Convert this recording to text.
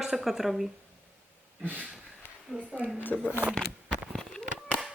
Co kot robi. Zobacz.